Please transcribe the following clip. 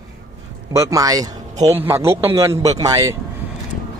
เบิกใหม่พรมหมากรุกน้ำเงินเบิกใหม่